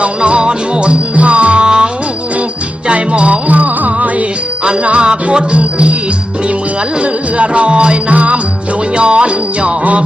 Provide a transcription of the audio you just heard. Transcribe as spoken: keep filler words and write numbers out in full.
ต้องนอนหมดทาง ใจหมองไม้ อนาคตพี่นี่เหมือนเรือรอยน้ำดูย้อนหยอก